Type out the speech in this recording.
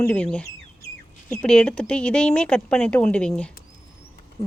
உண்டி வைங்க. இப்படி எடுத்துட்டு இதையுமே கட் பண்ணிவிட்டு உண்டி வைங்க.